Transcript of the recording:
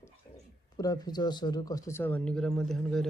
पुरा फिचर्सहरू कस्तो छ भन्ने कुरा म देखाउन गइरहेको।